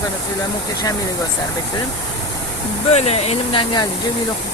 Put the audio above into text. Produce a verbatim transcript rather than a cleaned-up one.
Manzarasıyla muhteşem yeri göstermek istedim. Böyle elimden geldiğince vlog.